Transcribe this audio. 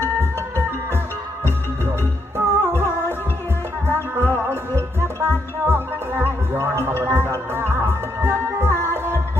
โอ้โหชีวิตบางกอกผิดกับบ้านนอกตั้งหลาย ย้อนเข้าไปในด้านน้ำค้าง จบหน้าเล็ด